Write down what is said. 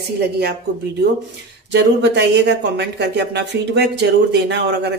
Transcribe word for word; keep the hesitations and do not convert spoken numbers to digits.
कैसी लगी आपको वीडियो जरूर बताइएगा, कमेंट करके अपना फीडबैक जरूर देना। और अगर।